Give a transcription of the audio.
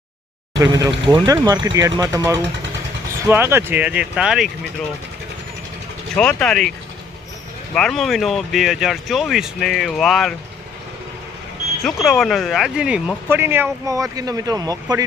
મિત્રો, ગોંડલ માર્કેટ યાર્ડમાં તમારું સ્વાગત છે. આજે તારીખ મિત્રો 6 તારીખ, 12મો મહિનો 2024ને વાર શુક્રવારના. આજની મગફળીની આવકમાં વાત કરીએ તો મિત્રો, મગફળી.